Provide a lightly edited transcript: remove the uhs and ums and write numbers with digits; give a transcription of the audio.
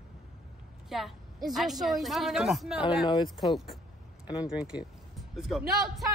Yeah. Is there soy sauce? Come on. I don't know. It's Coke. I don't drink it. Let's go. No.